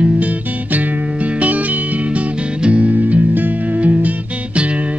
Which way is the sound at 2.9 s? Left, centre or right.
Right.